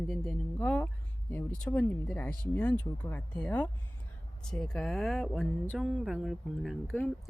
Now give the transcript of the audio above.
안 된다는 거, 네, 우리 초보님들 아시면 좋을 것 같아요. 제가 원종방울 복랑금.